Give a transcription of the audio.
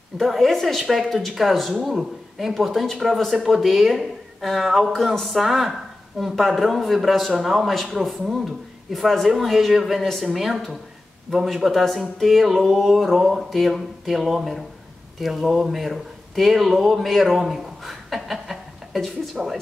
Então, esse aspecto de casulo é importante para você poder alcançar um padrão vibracional mais profundo e fazer um rejuvenescimento, vamos botar assim, telomerômico. É difícil falar.